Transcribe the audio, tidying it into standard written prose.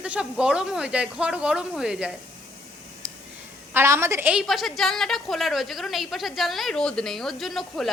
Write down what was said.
তো সব গরম হয়ে যায়, ঘর গরম হয়ে যায়। আর আমাদের এই পাশের জানলাটা খোলা রয়েছে, কারণ এই পাশের জানলায় রোদ নেই, ওর জন্য খোলা।